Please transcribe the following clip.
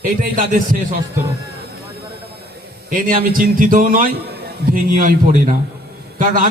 এটাই তাদের শেষ অস্ত্র। এ নিয়ে আমি চিন্তিতও নয়, ভেঙেও আমি পড়ি না, কারণ।